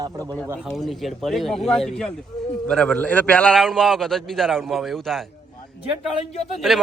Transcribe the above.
આપણે બળુબા ખાવાની ચેડ પડી હોય એટલે લેવી. બરાબર, એ તો પહેલા રાઉન્ડમાં આવે, કદાચ બીજા રાઉન્ડમાં આવે, એવું થાય. જે ટળીને ગયો તો. પેલી.